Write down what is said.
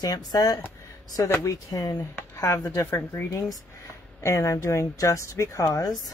Stamp set so that we can have the different greetings. And I'm doing Just Because.